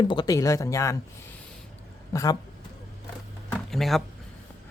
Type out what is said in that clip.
ปกติเลยสัญญาณ นะครับ เห็นไหมครับ